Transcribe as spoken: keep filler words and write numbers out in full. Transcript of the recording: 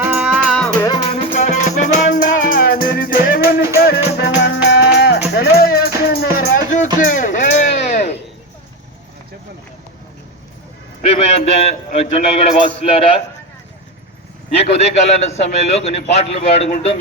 దేవుని స్వరూపమన్నా, నిది దేవుని స్వరూపమన్నా. బలో యేసు రాజుకి. ప్రియమైన జొన్నలగడ్డ వాసులారా, ఈ యొక్క ఉదయకాలాల సమయంలో కొన్ని పాటలు పాడుకుంటూ.